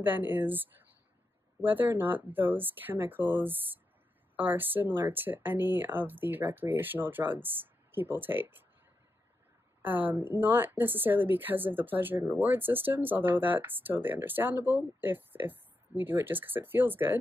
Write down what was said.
Then is whether or not those chemicals are similar to any of the recreational drugs people take. Not necessarily because of the pleasure and reward systems, although that's totally understandable if we do it just because it feels good.